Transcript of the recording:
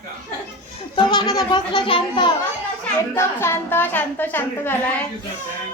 तो बघा कसा बसला शांत, एकदम शांत शांत शांत झालाय.